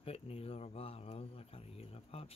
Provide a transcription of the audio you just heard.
Put in these little bottles. I gotta use a pop.